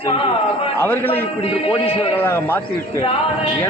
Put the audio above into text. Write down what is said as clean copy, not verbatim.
செஞ்சு அவர்களை இன்று கோடீஸ்வரர்களாக மாற்றிவிட்டு.